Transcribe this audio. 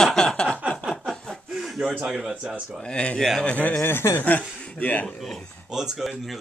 You aren't talking about Sasquatch. Yeah. Okay. Yeah. Cool. Well, let's go ahead and hear.